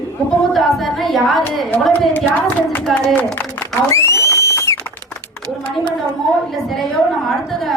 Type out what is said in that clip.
குப்பமுத்து ஆசார்னா யாரு, எவ்வளவு பேர் தியாகம் செஞ்சிருக்காரு, அவருக்கு ஒரு மணிமண்டபமோ இல்ல சிலையோ நம்ம அடுத்த